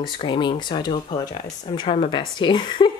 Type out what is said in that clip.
Screaming, so I do apologize. I'm trying my best here.